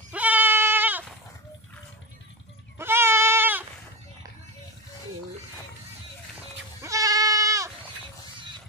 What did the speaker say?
(no speech)